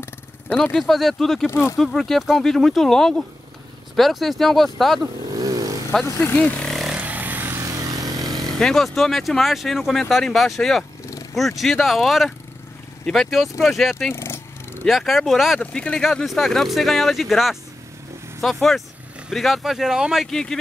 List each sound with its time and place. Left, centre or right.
0.7 s speech: centre
1.5 s speech: left
1.8 s speech: centre
5.3 s motorcycle: right
7.0 s vehicle: right
7.6 s vehicle: right
8.5 s speech: centre
14.1 s purr: left
14.9 s speech: centre
15.6 s speech: centre
20.2 s speech: centre